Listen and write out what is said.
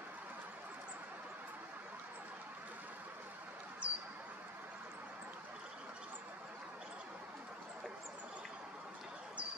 (no speech)